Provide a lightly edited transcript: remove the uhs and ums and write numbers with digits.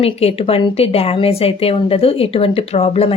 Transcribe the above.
మీకు ఎటువంటి డ్యామేజ్ అయితే ఉండదు, ఎటువంటి ప్రాబ్లం.